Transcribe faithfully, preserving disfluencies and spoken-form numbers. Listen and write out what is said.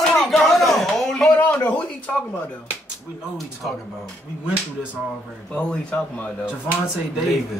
Hold on, hold on, though. Who he talking about though? We know who he talking about. We went through this already. But who he talking about though? Gervonta Davis.